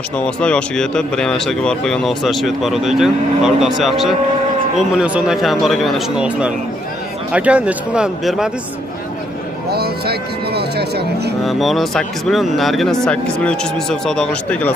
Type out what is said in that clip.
Novvoslar yoshiga yetib, bir yamashlarga borib qo'ygan novvoslar shved порода ekan. Порода si yaxshi. 10 million so'mdan kam bor ekan mana shu novvoslarni. Aka, necha puldan bermadingiz? 8 million 83. Mana 8 million, narigini 8 million 300 ming so'm savdo qilishdi.